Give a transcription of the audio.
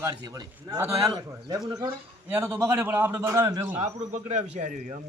બગાડશે વળી. આ તો લેબુ નખવડે. એનો તો બગાડે પણ આપણે બગાડે ભેગું. આપણું બગડાવશે આર્યું. આમ.